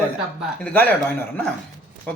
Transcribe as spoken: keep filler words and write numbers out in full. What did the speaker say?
டப்பா. இந்த காலி ஆட்டம் வாங்கிட்டு வரேன்னா.